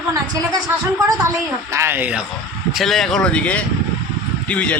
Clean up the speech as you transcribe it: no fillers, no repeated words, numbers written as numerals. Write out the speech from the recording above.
না, ছেলেকে শাসন করো তাহলেই হবে। হ্যাঁ, এই দেখো ছেলে এখন ওদিকে টিভি।